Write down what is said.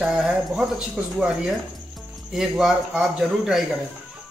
आया है, बहुत अच्छी खुशबू आ रही है। एक बार आप ज़रूर ट्राई करें।